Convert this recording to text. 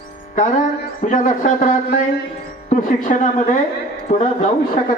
कारण तुझ्या लक्षात राहत नाही, तू शिक्षणामध्ये पुढे जाऊ शकत.